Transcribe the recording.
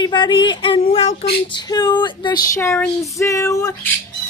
Everybody, and welcome to the Sharon Zoo.